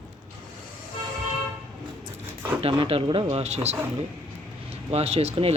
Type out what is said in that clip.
టమాటాలు కూడా వాష్ చేసుకోండి. వాష్ చేసుకుని.